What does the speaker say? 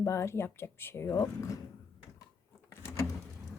Bari, yapacak bir şey yok.